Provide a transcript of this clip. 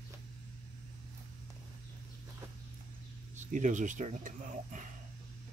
Mosquitoes are starting to come out.